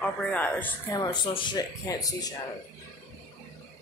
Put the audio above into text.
Aubrey, this camera is so shit, can't see shadows.